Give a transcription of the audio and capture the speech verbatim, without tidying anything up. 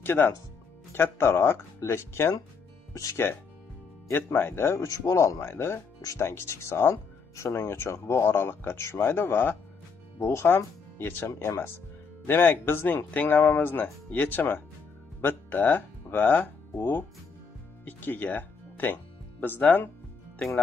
Ikkidan kattaroq, lekin uchga yetmaydi, uch bo'la olmaydi, uchdan kichik son. Shuning uchun bu oraliqqa tushmaydi va bu ham yechim emas. Demak, bizning tenglamamizni yechimi bitta va u ikkiga teng. Bizdan.